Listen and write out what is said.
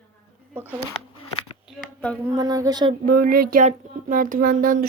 Bakalım. Bakın ben arkadaşlar böyle merdivenden.